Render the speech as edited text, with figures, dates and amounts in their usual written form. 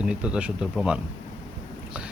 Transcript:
নিত্যতা সূত্র প্রমাণ।